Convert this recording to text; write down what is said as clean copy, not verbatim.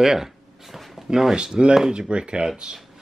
Yeah, nice, loads of BrickHeadz.